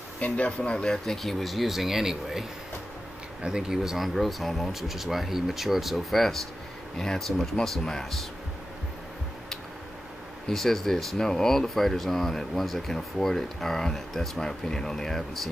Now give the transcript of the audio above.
And definitely, I think he was using anyway. I think he was on growth hormones, which is why he matured so fast and had so much muscle mass. He says this, no, all the fighters are on it. Ones that can afford it are on it. That's my opinion only. I haven't seen